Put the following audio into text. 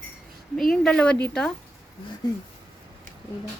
Yung dalawa dito? Wala.